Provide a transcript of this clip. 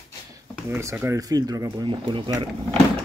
Poder sacar el filtro. Acá podemos colocar.